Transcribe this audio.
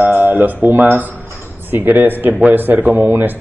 Los Pumas, si crees que puede ser como un